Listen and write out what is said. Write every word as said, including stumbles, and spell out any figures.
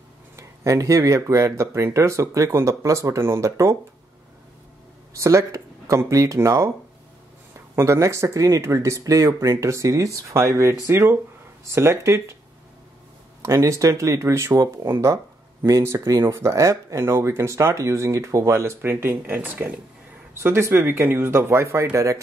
And here we have to add the printer. So click on the plus button on the top, select complete now. On the next screen it will display your printer series five eight zero. Select it and instantly it will show up on the main screen of the app, and now we can start using it for wireless printing and scanning. So this way we can use the Wi-Fi Direct.